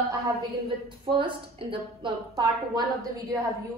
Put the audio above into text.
I have begun with first in the part 1 of the video. I have